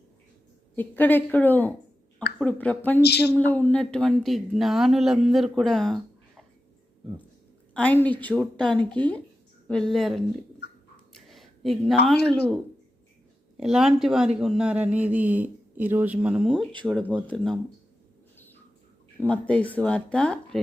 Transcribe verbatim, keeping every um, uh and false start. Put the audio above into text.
ఎక్కడెక్కడో అప్పుడు ప్రపంచంలో ఉన్నటువంటి జ్ఞానులందరూ కూడా ఆయన్ని చూడటానికి వెళ్ళారండి. ఈ జ్ఞానులు ఎలాంటి వారిగా ఉన్నారనేది ఈరోజు మనము చూడబోతున్నాము. మత్తయి సువార్త.